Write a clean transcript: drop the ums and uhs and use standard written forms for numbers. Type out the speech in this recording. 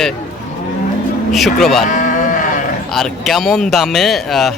শুক্রবার। আর কেমন দামে?